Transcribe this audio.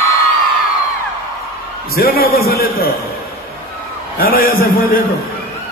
¿Sí o no, Gonzalito? Ah, no, ya se fue, viejo.